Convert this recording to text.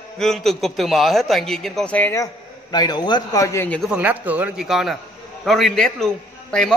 Gương từ cụp từ mở hết toàn diện trên con xe nhá. Đầy đủ hết, coi những cái phần nách cửa anh chị coi nè. Nó rin đét luôn. Tay móc.